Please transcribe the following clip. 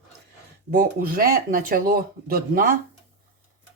Бо вже почало до дна.